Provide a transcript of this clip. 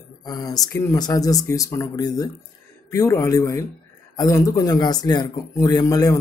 Skin மசாஜஸ்க்கு use பண்ணக்கூடியது pure olive oil. அது வந்து கொஞ்சம் காஸ்ட்லியாக இருக்கும். 100 ml.